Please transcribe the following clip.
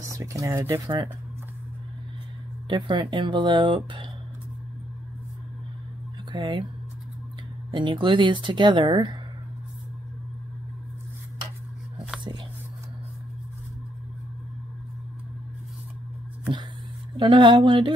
We can add a different envelope. Okay. Then you glue these together. Let's see. I don't know how I want to do